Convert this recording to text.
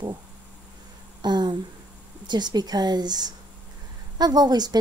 Just because I've always been